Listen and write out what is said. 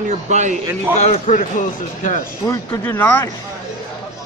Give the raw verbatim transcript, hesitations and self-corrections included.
Your bite, and you got a critical success. Wait, could you not?